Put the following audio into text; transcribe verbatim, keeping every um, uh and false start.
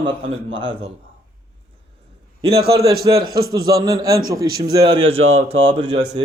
Merhamet, maazallah. Yine kardeşler, hüsnü zannın en çok işimize yarayacağı, tabir caizse.